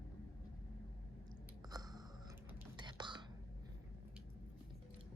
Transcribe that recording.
대박.